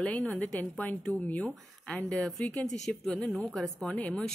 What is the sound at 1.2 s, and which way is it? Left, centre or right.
Speech, left.